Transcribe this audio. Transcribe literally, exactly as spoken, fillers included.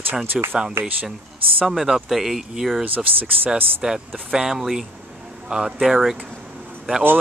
Turn two Foundation. Sum it up the eight years of success that the family, uh, Derek, that all.